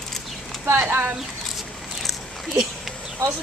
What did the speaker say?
But he also